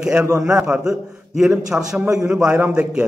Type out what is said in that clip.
Erdoğan ne yapardı? Diyelim çarşamba günü bayram denk geldi.